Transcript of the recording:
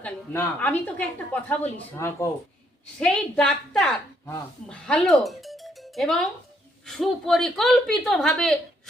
না। আমি তোকে একটা কথা বলি শোন। হ্যাঁ, কও। সেই ডাক্তার ভালো এবং সুপরিকল্পিতভাবে।